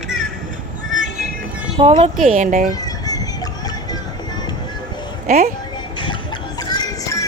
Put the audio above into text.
Homework ചെയ്യണ്ടേ? ഏ?